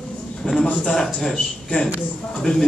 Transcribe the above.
أنا ما اخترعتهاش، كانت قبل.